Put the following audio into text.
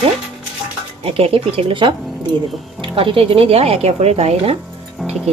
একে একে পিঠেগুলো সব দিয়ে দেবো। কাঠিটা এই জন্যই দেওয়া, একে অপরের গায়ে না ঠেকে।